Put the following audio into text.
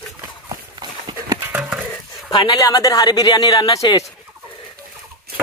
Finally আমাদের হাঁড়ি বিরিয়ানি রান্না শেষ।